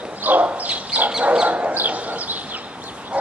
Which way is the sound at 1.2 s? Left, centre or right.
Right.